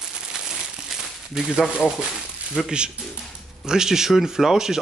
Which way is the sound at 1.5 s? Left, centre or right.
Right.